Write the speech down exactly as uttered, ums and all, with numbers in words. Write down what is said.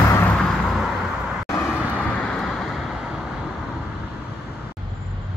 (no speech)